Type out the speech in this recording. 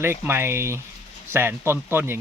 เลขไมล์แสนต้นๆอย่าง